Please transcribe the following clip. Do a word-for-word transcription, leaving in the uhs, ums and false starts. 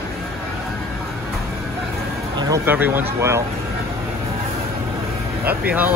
I hope everyone's well. Happy holidays.